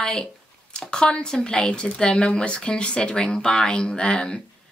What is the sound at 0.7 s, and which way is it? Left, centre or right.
A woman's voice, left.